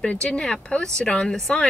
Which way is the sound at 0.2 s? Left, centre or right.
Centre.